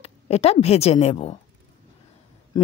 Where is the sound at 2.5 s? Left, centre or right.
Centre.